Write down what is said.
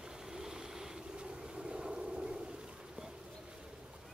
(no speech)